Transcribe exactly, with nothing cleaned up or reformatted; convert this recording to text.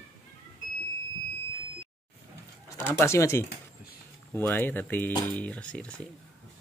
Apa sih, Mas? Wae dadi resik-resik.